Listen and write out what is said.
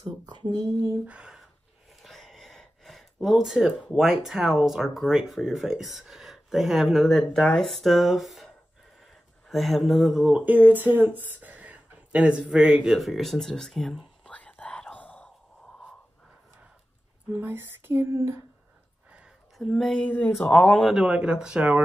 So clean. Little tip, white towels are great for your face. They have none of that dye stuff. They have none of the little irritants. And it's very good for your sensitive skin. Look at that. Oh, my skin is amazing. So all I'm gonna do when I get out the shower